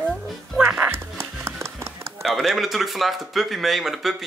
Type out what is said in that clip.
Nou, we nemen natuurlijk vandaag de puppy mee, maar de puppy